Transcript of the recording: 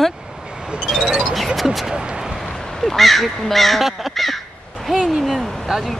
아, 그랬구나. 혜인이는 나중에.